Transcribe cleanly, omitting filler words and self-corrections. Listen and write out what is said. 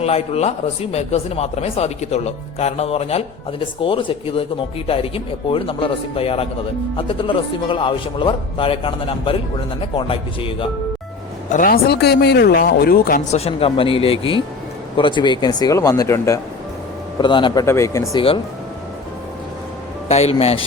ആയിട്ടുള്ള റെസ്യൂം മേക്കേഴ്സിന് മാത്രമേ സാധിക്കത്തുള്ളൂ. കാരണം എന്ന് പറഞ്ഞാൽ അതിന്റെ സ്കോർ ചെക്ക് ചെയ്ത് നോക്കിയിട്ടായിരിക്കും എപ്പോഴും നമ്മൾ റെസ്യൂം തയ്യാറാക്കുന്നത്. അത്തരത്തിലുള്ള റെസ്യൂമുകൾ ആവശ്യമുള്ളവർ താഴെ കാണുന്ന നമ്പറിൽ ഉടൻ തന്നെ കോൺടാക്ട് ചെയ്യുക. റാസൽ ഖൈമയിലുള്ള ഒരു കൺസ്ട്രക്ഷൻ കമ്പനിയിലേക്ക് കുറച്ച് വേക്കൻസികൾ വന്നിട്ടുണ്ട്. പ്രധാനപ്പെട്ട വേക്കൻസികൾ: ടൈൽ.